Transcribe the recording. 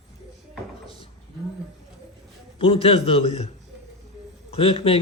Bunu tez dağılıyor. Koy ekmeği.